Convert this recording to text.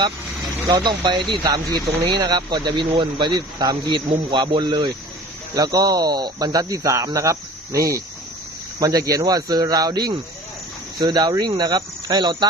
ครับ เราต้องไปที่3ขีดตรงนี้นะครับก่อนจะบินวนไปที่3ขีดมุมขวาบนเลย แล้วก็บรรทัดที่3นะครับ นี่ มันจะเขียนว่า surrounding นะครับ ให้เราตั้ง